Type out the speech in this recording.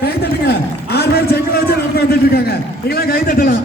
கை தட்டுங்க. 6 பேர் செங்கலை வச்சு நடந்து வந்துட்டு இருக்காங்க. நீங்களா கை தட்டலாம்.